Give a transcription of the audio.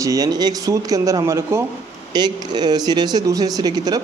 चाहिए, यानी एक सूत के अंदर हमारे को एक सिरे से दूसरे सिरे की तरफ।